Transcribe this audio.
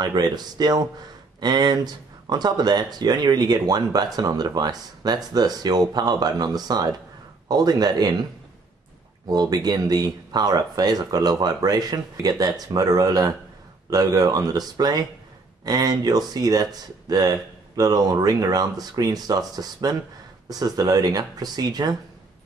High grade of steel, and on top of that, you only really get one button on the device. That's this, your power button on the side. Holding that in will begin the power up phase. I've got a little vibration. You get that Motorola logo on the display, and you'll see that the little ring around the screen starts to spin. This is the loading up procedure.